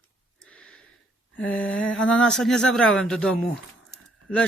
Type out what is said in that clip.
Ananasa nie zabrałem do domu.